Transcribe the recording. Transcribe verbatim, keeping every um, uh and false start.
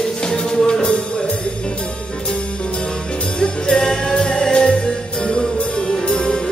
You were away, the desert blue.